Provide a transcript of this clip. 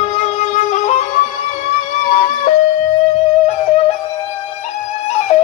(no speech)